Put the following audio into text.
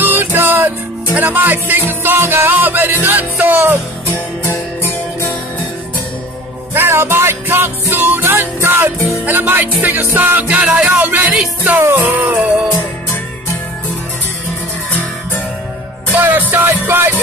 Done, and I might sing a song I already done sung. And I might come soon undone, and I might sing a song that I already sung. But I shine bright.